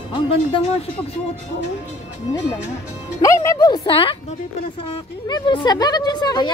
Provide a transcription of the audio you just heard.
Ang ganda nga siya pagsuot ko. Ang ganda nga. May bulsa? Bagay pala sa akin. May bulsa. Bakit yung sa akin?